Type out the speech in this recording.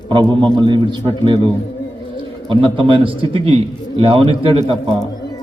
ప్రభు మమ్మల్ని విడిచిపెట్టలేదు. ఉన్నతమైన స్థితికి లేవనెత్తాడే తప్ప.